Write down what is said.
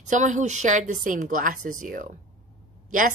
Someone who shared the same glass as you. Yes.